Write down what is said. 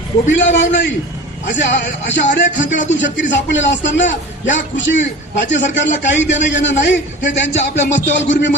कोबीला भाव नाही. अशा अनेक संकटातून शेतकरी सापडलेला असताना या कृषी राज्य सरकारला काही देणं घेणं नाही. हे त्यांच्या आपल्या मस्तवाल गुरमी.